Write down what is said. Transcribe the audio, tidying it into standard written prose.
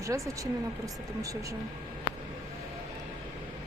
Вже зачинено просто тому, що вже.